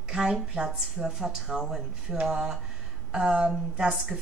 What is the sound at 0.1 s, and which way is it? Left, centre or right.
Speech, centre.